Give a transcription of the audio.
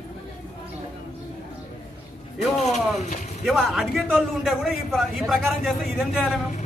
ఏమో అడిగేటోళ్ళు ఉంటే కూడా ఈ ప్రకారం చేస్తే ఇదేం చేయాలి మేము?